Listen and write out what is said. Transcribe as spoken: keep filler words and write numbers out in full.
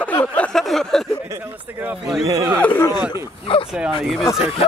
Hey, tell us to get off of your car. You can stay on it. You give me this haircut.